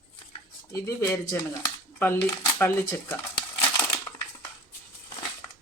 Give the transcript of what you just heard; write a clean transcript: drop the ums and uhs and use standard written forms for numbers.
ఇది వేరుశనగ పల్లి చెక్క.